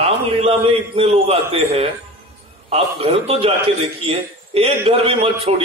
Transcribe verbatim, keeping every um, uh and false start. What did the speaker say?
रामलीला में इतने लोग आते हैं, आप घर तो जाके देखिए, एक घर भी मत छोड़िए।